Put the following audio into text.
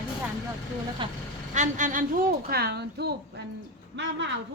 อธิษฐานยอดทูแล้วค่ะ อันธูปค่ะ อันธูป อันมาเอาธูป